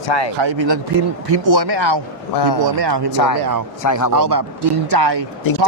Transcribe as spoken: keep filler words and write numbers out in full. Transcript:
ใช่ ใครพิมพ์พิมพ์พิมพ์อวยไม่เอา พิมพ์อวยไม่เอาพิมพ์อวยไม่เอา ใช่ครับผม เอาแบบจริงใจ จริงใจ